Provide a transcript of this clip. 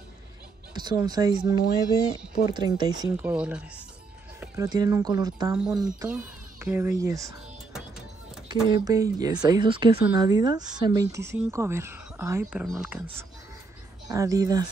Son 6'9 por $35. Pero tienen un color tan bonito. Qué belleza. Qué belleza. ¿Y esos que son Adidas? En 25, a ver. Ay, pero no alcanzo. Adidas.